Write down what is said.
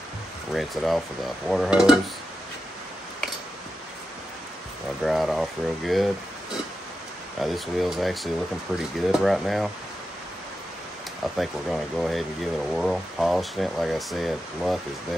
Rinse it off with a water hose. I'll dry it off real good. Now this wheel's actually looking pretty good right now. I think we're going to go ahead and give it a whirl, polishing it. Like I said, luck is